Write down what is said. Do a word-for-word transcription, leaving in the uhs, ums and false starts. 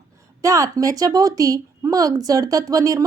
त्या आत्म्याच्या भोवती मग जडतत्व निर्माण.